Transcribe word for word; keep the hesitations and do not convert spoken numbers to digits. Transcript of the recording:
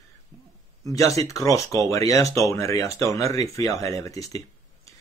Ja sit crosscoveria ja stoneria, stoner riffia helvetisti.